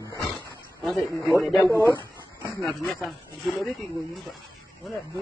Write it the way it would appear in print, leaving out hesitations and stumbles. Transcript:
Sasa ndio imejaa huku. Sisi tunatumia sana. Generating kwenye nyumba. Unaona?